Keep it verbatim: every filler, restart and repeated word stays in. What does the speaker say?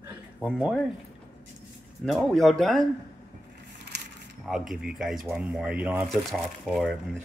One more? No, we all done? I'll give you guys one more. You don't have to talk for it.